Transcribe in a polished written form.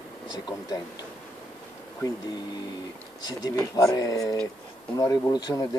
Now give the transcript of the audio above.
Sei contento. Quindi se devi fare una rivoluzione.